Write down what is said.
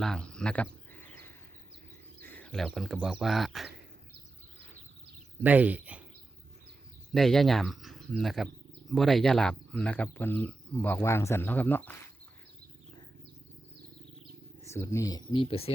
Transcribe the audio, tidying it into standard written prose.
ล่างนะครับ แล้วเพิ่นก็บอกว่า ได้ยายามนะครับบ่ได้ยาลาบนะครับเพิ่นบอกวางสั่นเนาะครับเนาะ สูตรนี้มีเปอร์เซ็นต์